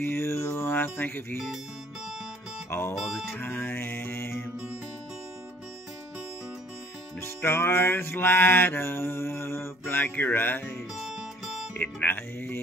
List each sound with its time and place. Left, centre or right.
0.0 s mantra: left
2.9 s speech: centre
3.3 s music: left
7.2 s music: left
11.1 s music: centre
11.8 s music: left